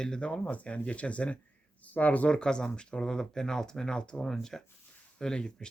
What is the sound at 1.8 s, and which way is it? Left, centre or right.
Speech, left.